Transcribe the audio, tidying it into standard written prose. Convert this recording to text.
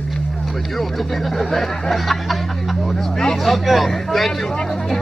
But you don't delete the name. Okay. Well, thank you.